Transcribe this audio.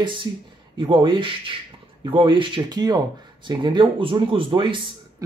Esse, igual este, igual este aqui, ó. Você entendeu? Os únicos dois